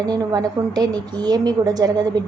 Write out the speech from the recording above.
నువ్వు అనుకుంటే నీకు ఏమీ కూడా జరగదు బిడ్డ.